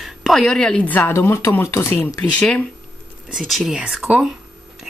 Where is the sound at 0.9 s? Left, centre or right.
Left.